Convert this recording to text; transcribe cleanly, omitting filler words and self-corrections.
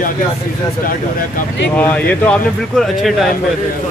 आगे season start हो रहा है कब? हाँ, ये तो आपने बिल्कुल अच्छे टाइम में।